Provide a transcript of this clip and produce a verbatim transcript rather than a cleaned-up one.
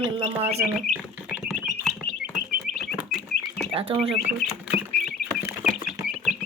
Намазано. А то може бути.